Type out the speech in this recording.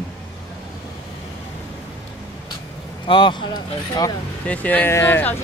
哦，好了，好，谢谢。小心。